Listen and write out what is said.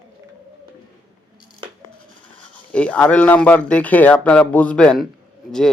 এই RL number দেখে আপনারা বুঝবেন যে।